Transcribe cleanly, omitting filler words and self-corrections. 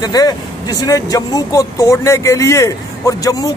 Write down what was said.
थे, जिसने जम्मू को तोड़ने के लिए और जम्मू।